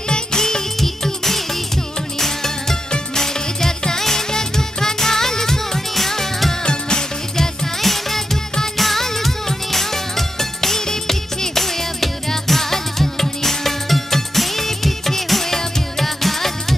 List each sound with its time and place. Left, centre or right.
0.1 s music: left
0.7 s music: centre
6.6 s music: left
7.8 s music: centre